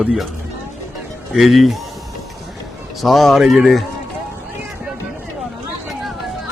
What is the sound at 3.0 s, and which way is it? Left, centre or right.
Speech, centre.